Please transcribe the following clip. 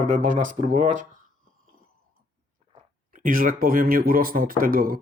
Można spróbować. I że tak powiem, nie urosną od tego.